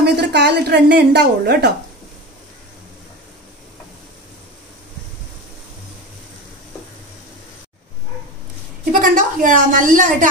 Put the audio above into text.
സമയത്ത് ഒരു 1/4 ലിറ്റർ എണ്ണ ഉണ്ടാവുള്ളൂ കേട്ടോ. ഇപ്പൊ കണ്ടോ, നല്ലതായിട്ട്.